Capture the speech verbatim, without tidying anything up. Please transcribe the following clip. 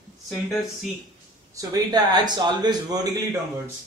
Center C. So weight acts always vertically downwards.